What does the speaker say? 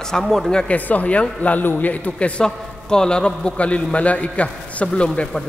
Samo dengan kisoh yang lalu, iaitu kisoh qala rabbuka lil malaikah sebelum daripado.